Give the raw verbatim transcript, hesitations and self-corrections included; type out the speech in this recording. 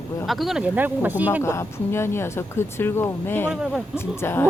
아, 그거는 옛날 고구마 씨 한 거. 고구마가 풍년이어서 그 즐거움에 이거 이거 이거. 진짜.